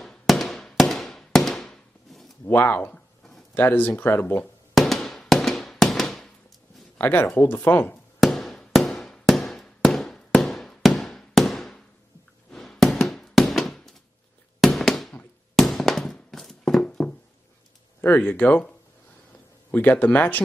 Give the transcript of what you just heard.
Wow, that is incredible. I got to hold the phone. There you go. We got the matching